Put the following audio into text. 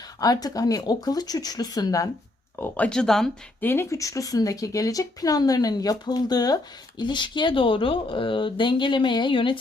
Artık hani o kılıç üçlüsünden, o acıdan değnek üçlüsündeki gelecek planlarının yapıldığı ilişkiye doğru dengelemeye, yönetim.